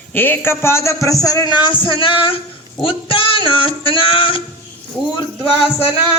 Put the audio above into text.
ಏಕಪಾದ ಪ್ರಸರಣಾಸನ, ಉತ್ತಾನಾಸನ, ಊರ್ಧ್ವಾಸನ.